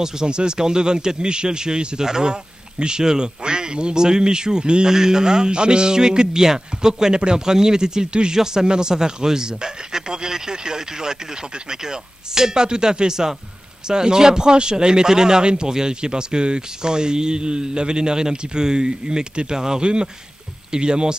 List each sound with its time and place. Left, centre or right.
0.0 s speech: right